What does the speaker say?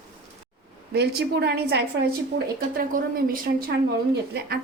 वेलची पूड आणि जायफळाची पूड एकत्र करून मी मिश्रण छान मळून घेतले. आता